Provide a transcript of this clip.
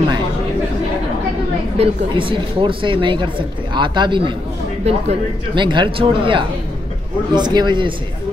है। बिल्कुल। किसी फोर्स से नहीं कर सकते, आता भी नहीं। बिल्कुल। मैं घर छोड़ दिया इसके वजह से।